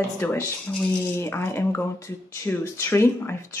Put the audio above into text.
Let's do it. I am going to choose three. I have